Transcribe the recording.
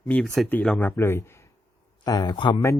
มีสถิติรองรับเลย แต่ความแม่น